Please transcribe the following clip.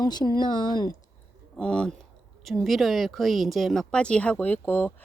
심는 준비를 거의 이제 막바지 하고 있고.